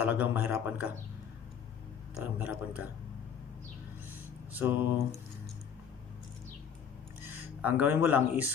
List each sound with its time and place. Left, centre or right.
0.0 s speech: centre
2.1 s speech: centre
4.6 s speech: centre
7.2 s speech: centre